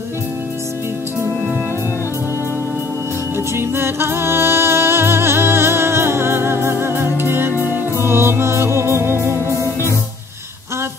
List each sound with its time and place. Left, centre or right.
3.3 s music: right
9.6 s music: left